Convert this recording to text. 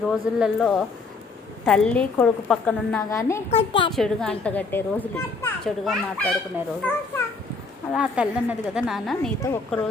రోజులలో తల్లి కొడుకు పక్కనున్నా కానీ చెడుగా అంటగట్టే రోజులు ఇవి, చెడుగా మాట్లాడుకునే రోజులు. అలా తల్లి అన్నది కదా, నాన్న నీతో ఒక్కరోజు.